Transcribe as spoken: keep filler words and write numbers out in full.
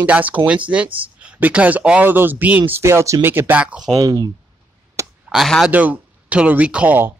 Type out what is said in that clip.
That's coincidence? Because all of those beings failed to make it back home. I had to, to recall.